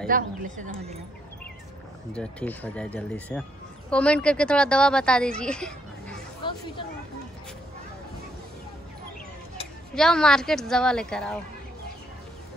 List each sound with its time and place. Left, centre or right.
0.0 s a woman's voice: right
2.1 s a woman's voice: centre
6.4 s a sound: centre
9.9 s a woman's voice: centre